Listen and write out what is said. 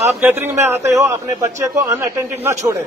आप गैदरिंग में आते हो, अपने बच्चे को अनअटेंडेड ना छोड़े।